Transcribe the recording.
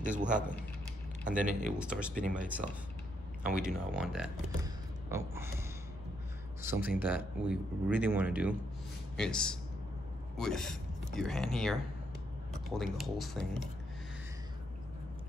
This will happen, and then it will start spinning by itself, and we do not want that. Oh, something that we really want to do is, with your hand here holding the whole thing,